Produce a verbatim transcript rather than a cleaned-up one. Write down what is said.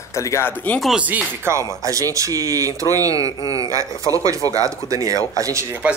Tá ligado? Inclusive, calma, a gente entrou em, em... Falou com o advogado, com o Daniel. A gente, rapaziada,